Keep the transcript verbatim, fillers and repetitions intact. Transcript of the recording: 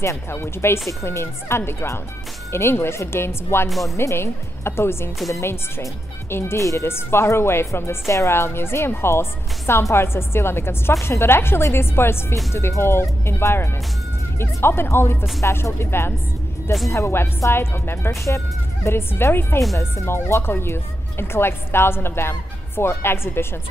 Podzemka, which basically means underground. In English, it gains one more meaning, opposing to the mainstream. Indeed, it is far away from the sterile museum halls. Some parts are still under construction, but actually these parts fit to the whole environment. It's open only for special events, doesn't have a website or membership, but it's very famous among local youth and collects thousands of them for exhibitions.